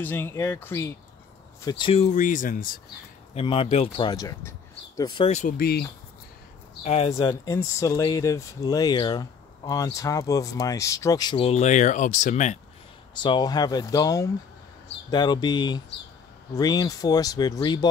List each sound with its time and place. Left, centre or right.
0.0 s speech: centre; by 2.8 s left
3.3 s speech: left
6.8 s speech: left
13.1 s speech: centre